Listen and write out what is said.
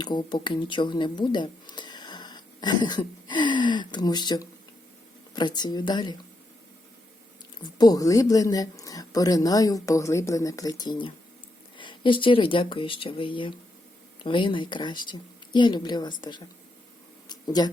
Поки нічого не буде, тому що працюю далі. В поглиблене, поринаю в поглиблене плетіння. Я щиро дякую, що ви є. Ви найкращі. Я люблю вас дуже. Дякую.